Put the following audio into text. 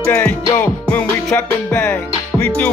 thing, yo, when we trap and bang. We do.